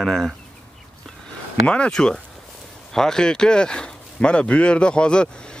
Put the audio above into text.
Mana shu haqiqiy, mana bu yerda hozir.